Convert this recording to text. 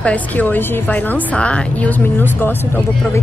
Parece que hoje vai lançar e os meninos gostam, então eu vou aproveitar.